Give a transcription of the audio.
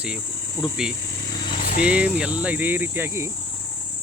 Udupi same ಎಲ್ಲ ಇದೇ ರೀತಿಯಾಗಿ.